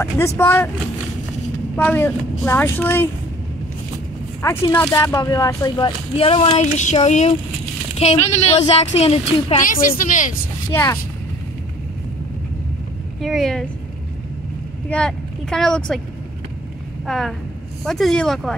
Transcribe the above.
This Bobby Lashley, actually not that Bobby Lashley, but the other one I just showed you was actually in the 2-pack. This is The Miz. Yeah. Here he is. He kind of looks like, what does he look like?